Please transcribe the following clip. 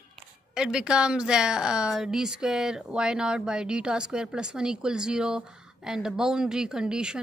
It becomes the d square y naught by d tau square plus 1 equals 0, and the boundary condition.